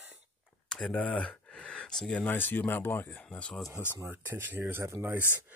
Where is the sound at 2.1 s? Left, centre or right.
Left.